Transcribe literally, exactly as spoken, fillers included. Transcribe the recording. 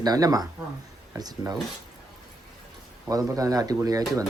അല്ലമ്മ അടിച്ചിട്ടുണ്ടാവും. ഗോതമ്പൊക്കെ നല്ല അടിപൊളിയായിട്ട് വന്നു.